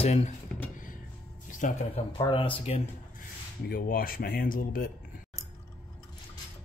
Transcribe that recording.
In. It's not going to come apart on us again. Let me go wash my hands a little bit.